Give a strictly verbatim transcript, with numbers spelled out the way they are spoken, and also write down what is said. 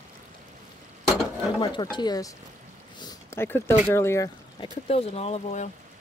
Here's my tortillas. I cooked those earlier. I cooked those in olive oil.